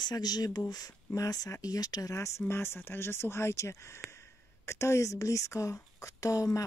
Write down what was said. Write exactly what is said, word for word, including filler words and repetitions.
Masa grzybów, masa i jeszcze raz masa. Także słuchajcie, kto jest blisko, kto ma